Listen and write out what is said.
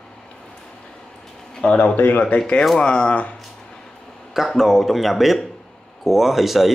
Đầu tiên là cây kéo cắt đồ trong nhà bếp của Thụy Sĩ.